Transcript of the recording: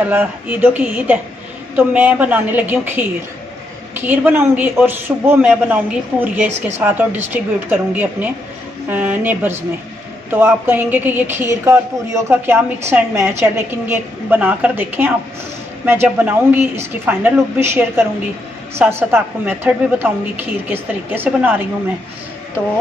ईदों की ईद है, तो मैं बनाने लगी हूँ खीर। खीर बनाऊंगी और सुबह मैं बनाऊंगी पूरियाँ इसके साथ और डिस्ट्रीब्यूट करूंगी अपने नेबर्स में। तो आप कहेंगे कि ये खीर का और पूरियों का क्या mix and match है, लेकिन ये बना कर देखें आप। मैं जब बनाऊंगी इसकी फ़ाइनल लुक भी शेयर करूंगी, साथ साथ आपको मेथड भी बताऊंगी खीर किस तरीके से बना रही हूँ मैं। तो।